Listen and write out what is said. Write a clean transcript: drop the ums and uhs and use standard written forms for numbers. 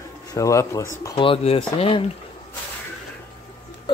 Fill up, let's plug this in.